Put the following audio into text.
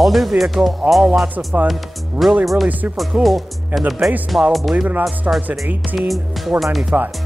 All new vehicle, all lots of fun, really, really super cool. And the base model, believe it or not, starts at $18,495.